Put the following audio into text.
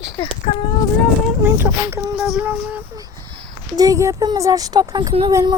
İşte kanalıma abone olmayı unutmayın. Toplam kanalına abone olmayı unutmayın. DGP Mezarcı Toprak kanalı benim.